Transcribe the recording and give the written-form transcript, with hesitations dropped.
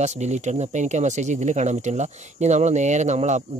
Deleted. അപ്പോൾ എനിക്ക് ആ മെസ്സേജ് ഇതിൽ കാണാൻ പറ്റില്ല. ഇനി നമ്മൾ നേരെ നമ്മൾ